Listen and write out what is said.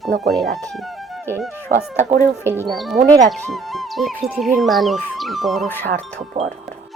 করে রাখি, সস্তা করেও ফেলি না, মনে রাখি এই পৃথিবীর মানুষ বড় স্বার্থপর।